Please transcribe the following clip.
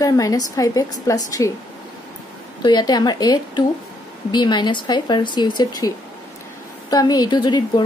Minus 5x plus 3। তো ইয়াতে আমাৰ a 2, b minus 5 আৰু চি হৈছে 3। তো আমি এইটো যদি।